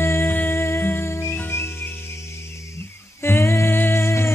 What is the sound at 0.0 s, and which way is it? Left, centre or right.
Music, left.